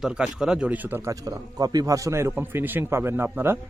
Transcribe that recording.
সুতার কাজ করা, জড়ি সুতার কাজ করা। কপি ভার্সনে এরকম ফিনিশিং পাবেন না আপনারা।